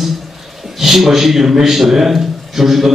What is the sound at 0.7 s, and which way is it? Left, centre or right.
A man's voice, centre.